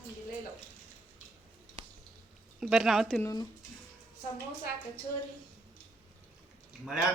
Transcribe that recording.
ಇಲ್ಲ ಇಲ್ಲ. ಬರ್ರಿ, ನಾವು ತಿನ್ನೋನು. ಸಮೋಸ, ಕಚೋರಿ. ಮಳೆ.